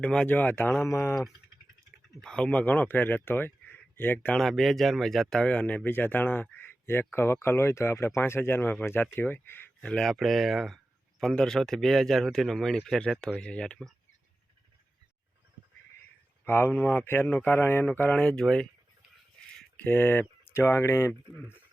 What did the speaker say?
યાર્ડમાં જો આ ધાણામાં ભાવમાં ઘણો ફેર રહેતો હોય. એક ધાણા 2000માં જતા હોય અને બીજા ધાણા એક વકલ હોય તો આપણે 5000માં પણ જતી હોય. એટલે આપણે 1500થી 2000 સુધીનો મણી ફેર રહેતો હોય છે યાર્ડમાં. ભાવમાં ફેરનું કારણ એનું કારણ એ જ હોય કે જો આંગળી.